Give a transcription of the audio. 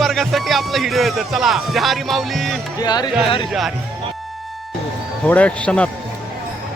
वर्गासाठी आपला व्हिडिओ येतो. चला, जहारी माऊली. जय हरी, जय हरी. जय हरी. थोड्या क्षणात.